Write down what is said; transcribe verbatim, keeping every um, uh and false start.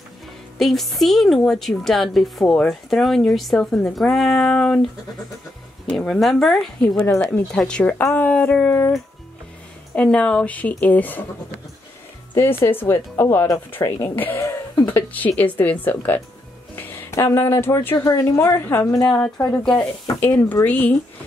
They've seen what you've done before, throwing yourself in the ground. You remember? You wouldn't let me touch your udder. And now she is, this is with a lot of training, but she is doing so good. Now I'm not gonna torture her anymore. I'm gonna try to get in Bree.